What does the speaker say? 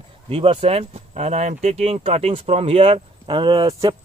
River sand, and I am taking cuttings from here and.